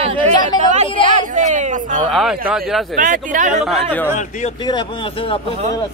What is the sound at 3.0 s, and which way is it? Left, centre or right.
Speech, right.